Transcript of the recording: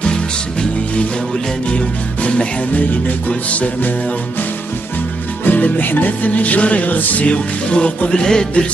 Kksen imawlan-iw, lemḥan ayen akk ssarmeɣ. Lmeḥna tenǧer iɣes-iw, uqbel ad d.